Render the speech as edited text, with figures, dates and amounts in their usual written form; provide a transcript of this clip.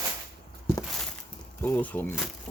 또 솜이 있고.